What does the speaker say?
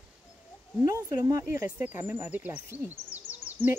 Non seulement il restait quand même avec la fille, mais